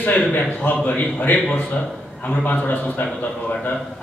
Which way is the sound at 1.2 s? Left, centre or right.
Left.